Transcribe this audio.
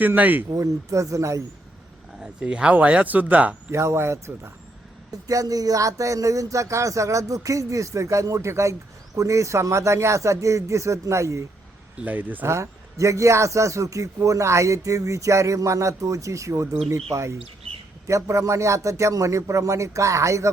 नाही. कोणतंच नाही. अच्छा, ह्या वयात सुद्धा? ह्या वयात सुद्धा. त्यांनी आता या नवीनचा काळ सगळा दुःखीच दिसतोय. काय मोठे काय कुणी समाधानी असा दिसत नाही. लय दिसत. हा, जगी असा सुखी कोण आहे ते विचारे मना तोची शोधून पायी. त्याप्रमाणे आता त्या म्हणीप्रमाणे काय आहे का?